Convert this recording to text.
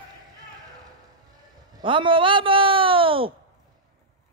¡Vamos, vamos!